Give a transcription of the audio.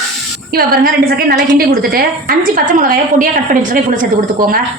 இப்போ பாருங்க, 2 செகண்ட் நல்லா கிண்டி கொடுத்துட்டு 5 பச்சை மிளகாயை பொடியாக கட் பண்ணி வச்சிருக்கேன், இப்போ சேர்த்து கொடுத்துக்கோங்க.